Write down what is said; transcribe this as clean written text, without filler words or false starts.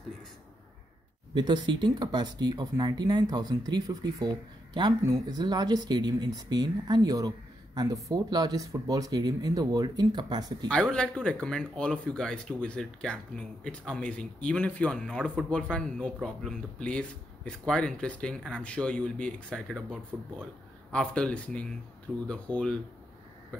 Place. With a seating capacity of 99,354, Camp Nou is the largest stadium in Spain and Europe and the fourth largest football stadium in the world in capacity. I would like to recommend all of you guys to visit Camp Nou. It's amazing. Even if you are not a football fan, no problem. The place is quite interesting and I'm sure you will be excited about football after listening through the whole.